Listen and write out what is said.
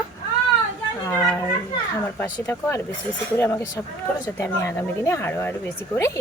আর আমার পাশে থাকো, আর বেশি বেশি করে আমাকে সাপোর্ট করো, যাতে আমি আগামী দিনে আরও আরও বেশি করে।